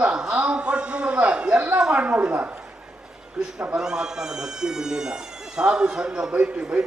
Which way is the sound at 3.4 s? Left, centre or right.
Centre.